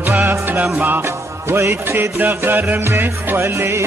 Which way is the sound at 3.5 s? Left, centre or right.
Right.